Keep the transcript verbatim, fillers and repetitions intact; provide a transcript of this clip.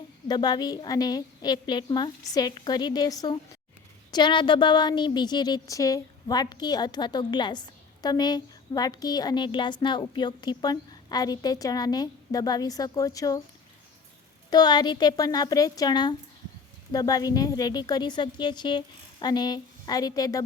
દબાવી અને એક પ્લેટમાં સેટ કરી દઈશું. ચણા દબાવવાની બીજી રીત છે વાટકી અથવા તો ગ્લાસ. તમે વાટકી અને ગ્લાસના ઉપયોગથી પણ આ રીતે ચણાને દબાવી શકો છો. તો આ રીતે પણ આપણે ચણા દબાવીને રેડી કરી શકીએ છીએ અને આ રીતે.